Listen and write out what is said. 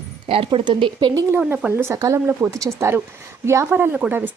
ఏర్పడుతుంది. పెండింగ్లో ఉన్న పనులు సకాలంలో పూర్తి చేస్తారు. వ్యాపారాలను కూడా